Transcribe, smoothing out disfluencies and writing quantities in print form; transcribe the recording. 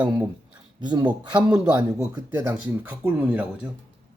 뭐 무슨 뭐 한문도 아니고 그때 당시 갑골문이라고 하죠.